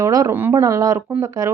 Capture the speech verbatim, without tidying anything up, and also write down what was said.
ரொம்ப நல்லாயிருக்கும் இந்த கருவாடு.